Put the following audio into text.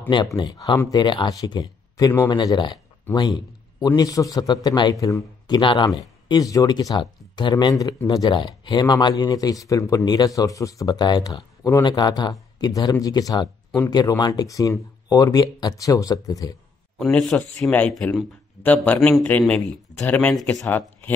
अपने अपने, हम तेरे आशिक हैं फिल्मों में नजर आए। वहीं 1977 में आई फिल्म किनारा में इस जोड़ी के साथ धर्मेंद्र नजर आए। हेमा मालिनी ने तो इस फिल्म को नीरस और सुस्त बताया था। उन्होंने कहा था कि धर्म जी के साथ उनके रोमांटिक सीन और भी अच्छे हो सकते थे। 1980 में आई film the burning train में भी धर्मेंद्र के साथ।